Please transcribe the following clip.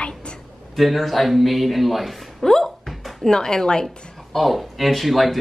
Dinners I've made in life. Woo! No, and light. Oh, and she liked it.